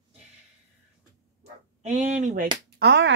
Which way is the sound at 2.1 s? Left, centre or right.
Right.